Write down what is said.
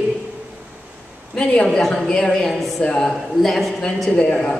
Many of the Hungarians left, went to their